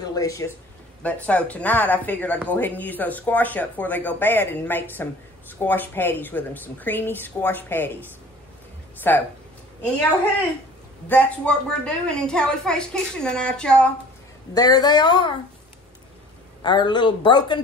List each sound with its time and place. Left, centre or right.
0.0 s a woman's voice: centre
11.1 s a woman's voice: centre
14.5 s speech: centre
16.6 s speech: centre